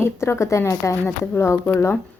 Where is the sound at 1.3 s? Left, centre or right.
Left.